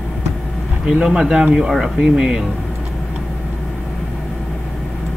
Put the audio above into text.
Hello, madam, you are a female.